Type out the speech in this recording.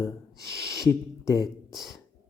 Şiddet.